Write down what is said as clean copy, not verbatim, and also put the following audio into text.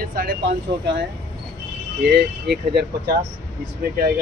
550 का है, ये 1050। इसमें क्या आएगा?